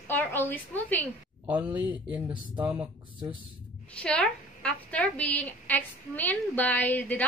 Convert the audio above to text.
Or always moving? Only in the stomach, sus. Sure, after being examined by the